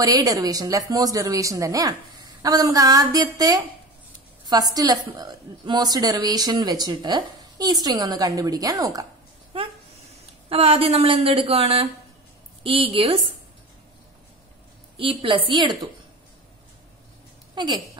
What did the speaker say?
ഒരേ derivation, left most derivation തന്നെയാണ്. അപ്പൊ നമുക്ക് ആദ്യത്തെ first left most derivation വെച്ചിട്ട് ഈ സ്ട്രിങ് ഒന്ന് കണ്ടുപിടിക്കാൻ നോക്കാം. അപ്പൊ ആദ്യം നമ്മൾ എന്തെടുക്കുവാണ്? E gives E plus E എടുത്തു. ഓക്കെ.